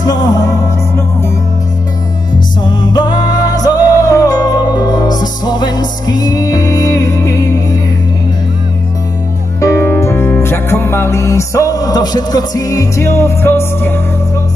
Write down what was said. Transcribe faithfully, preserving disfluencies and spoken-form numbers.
Snom. Som blázon zo slovenských. Už ako malý som to všetko cítil v kostiach.